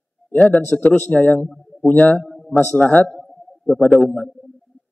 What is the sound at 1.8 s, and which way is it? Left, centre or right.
Speech, left.